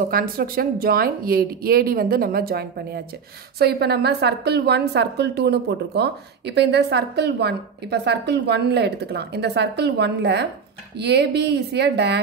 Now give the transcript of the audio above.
Construction join AD, AD வந்து நம்ம join பண்ணியாச்சு. ஸோ இப்போ நம்ம சர்க்கிள் 1 சர்க்கிள் 2ன்னு போட்டிருக்கோம். இப்போ இந்த சர்க்கிள் 1, இப்போ சர்க்கிள் 1ல எடுத்துக்கலாம். இந்த சர்க்கிள் 1ல AB is a